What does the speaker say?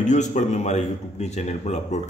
Videos પણ મેં મારા યુટ્યુબની ચેનલ પર અપલોડ.